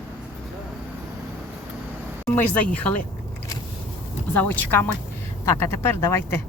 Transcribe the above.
Ми ж заїхали за очками. Так, а тепер давайте.